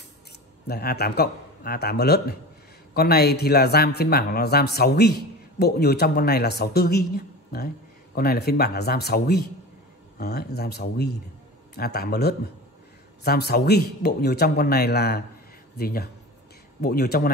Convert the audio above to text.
Đây, A8 cộng, A8 Plus này. Con này thì là RAM phiên bản của nó là RAM 6 GB, bộ nhớ trong con này là 64 GB nhé. Đấy. Con này là phiên bản là RAM 6 GB. Đấy, RAM 6 GB này. A8 Plus mà. RAM 6 GB, bộ nhớ trong con này là gì nhỉ? Bộ nhớ trong con này.